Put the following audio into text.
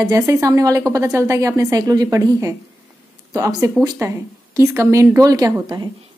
जैसे ही सामने वाले को पता चलता है कि आपने साइकोलॉजी पढ़ी है तो आपसे पूछता है कि इसका मेन रोल क्या होता है।